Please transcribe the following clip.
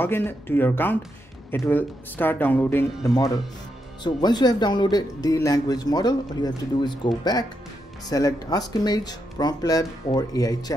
Log in to your account, it will start downloading the model. So once you have downloaded the language model, all you have to do is go back, select Ask Image, PromptLab, or AI Chat.